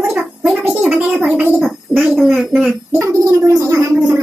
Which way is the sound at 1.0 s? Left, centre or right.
Centre.